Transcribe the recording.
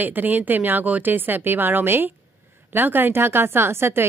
သတင်းအသစ်များကိုတင်ဆက်ပေးပါတော့မယ်။လောက်ကိုင်ဓာကစဆက်သွယ်